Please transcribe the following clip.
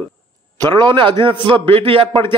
త్వరలోనే అధినేతతో భేటీ ఏర్పాటు.